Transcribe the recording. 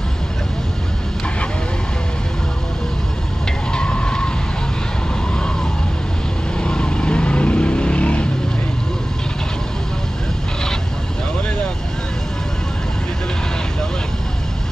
(no speech)